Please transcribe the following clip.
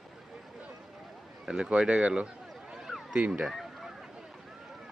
তাহলে কয়টা গেল? তিনটা।